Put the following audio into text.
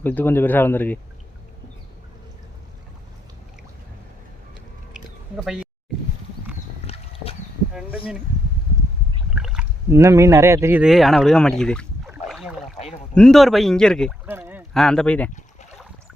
இது கொஞ்சம் பெருசாக வந்திருக்கு. இங்கே பையன் ரெண்டு மீன். இன்னும் மீன் நிறையா தெரியுது, ஆனால் விழுக மாட்டேங்குது. இந்த ஒரு பையன் இங்கே இருக்குது. ஆ, அந்த பை தான்.